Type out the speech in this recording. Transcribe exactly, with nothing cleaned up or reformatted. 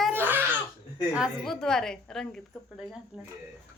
आज बुधवार आहे, रंगीत कपडे घातले.